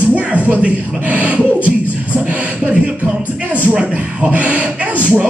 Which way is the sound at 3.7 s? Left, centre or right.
Right.